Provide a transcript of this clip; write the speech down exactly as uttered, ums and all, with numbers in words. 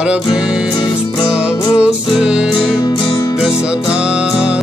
Parabéns pra você nessa data.